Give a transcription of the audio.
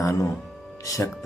ನಾನು ಶಕ್ತ.